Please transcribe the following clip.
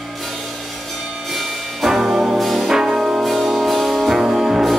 (no speech)